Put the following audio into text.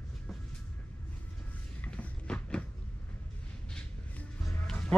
Come